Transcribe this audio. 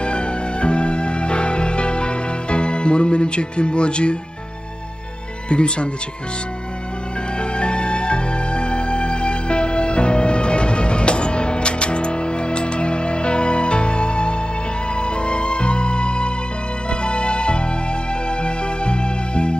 Umarım benim çektiğim bu acıyı bir gün sen de çekersin.